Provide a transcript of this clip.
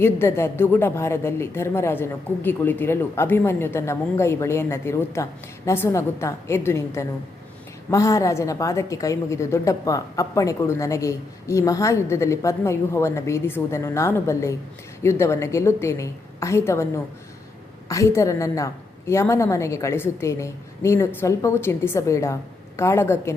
ಯುದ್ಧದ ದುಗುಡ ಭಾರದಲ್ಲಿ ಧರ್ಮರಾಜನು ಕುಗ್ಗಿ ಕುಳಿತಿರಲು ಅಭಿಮನ್ಯು ತನ್ನ ಮುಂಗೈ ಬಳೆಯನ್ನು ತಿರುವುತ್ತಾ ನಸುನಗುತ್ತಾ ಎದ್ದು ನಿಂತನು. ಮಹಾರಾಜನ ಪಾದಕ್ಕೆ ಕೈಮುಗಿದು, ದೊಡ್ಡಪ್ಪ, ಅಪ್ಪಣೆ ಕೊಡು ನನಗೆ. ಈ ಮಹಾಯುದ್ಧದಲ್ಲಿ ಪದ್ಮವ್ಯೂಹವನ್ನು ಭೇದಿಸುವುದನ್ನು ನಾನು ಬಲ್ಲೆ. ಯುದ್ಧವನ್ನು ಗೆಲ್ಲುತ್ತೇನೆ. ಅಹಿತರನನ್ನ ಯಮನ ಮನೆಗೆ ಕಳಿಸುತ್ತೇನೆ. ನೀನು ಸ್ವಲ್ಪವೂ ಚಿಂತಿಸಬೇಡ. ಕಾಳಗಕ್ಕೆ.